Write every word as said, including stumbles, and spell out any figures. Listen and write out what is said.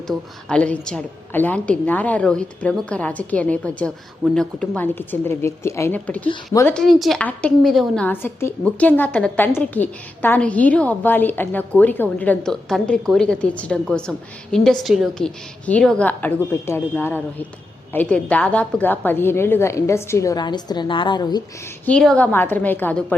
అలరించాడు. అలాంటి నారా రోహిత్ ప్రముఖ రాజకీయ నేపథ్యం ఉన్న కుటుంబానికి చెందిన వ్యక్తి అయినప్పటికీ మొదటి నుంచి యాక్టింగ్ మీద ఉన్న ఆసక్తి, ముఖ్యంగా తన తండ్రికి తాను హీరో అవ్వాలి అన్న కోరిక ఉండడంతో తండ్రి కోరిక తీర్చడం కోసం ఇండస్ట్రీలోకి హీరోగా అడుగుపెట్టాడు నారా రోహిత్. అయితే దాదాపుగా పదిహేనేళ్లుగా ఇండస్ట్రీలో రాణిస్తున్న నారా రోహిత్ హీరోగా మాత్రమే కాదు.